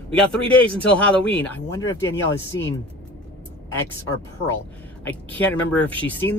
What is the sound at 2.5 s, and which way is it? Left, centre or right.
Speech, left.